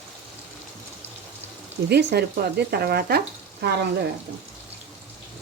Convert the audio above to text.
ఇది సరిపోద్ది. తర్వాత కారంలో వేద్దాం.